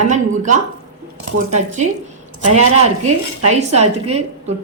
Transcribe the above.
Lemon ஊறுகாய் போட்டாச்சு, தயாராக இருக்குது. தயிர் சாதத்துக்கு.